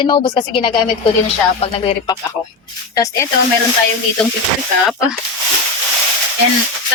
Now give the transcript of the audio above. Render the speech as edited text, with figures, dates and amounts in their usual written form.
Maubos kasi ginagamit ko din siya pag nagre-repack ako. Tapos ito, meron tayong ditong paper cup. And